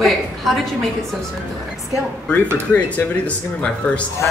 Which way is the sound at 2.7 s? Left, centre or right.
Left.